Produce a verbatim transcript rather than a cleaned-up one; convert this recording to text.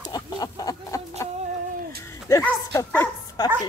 They're so excited.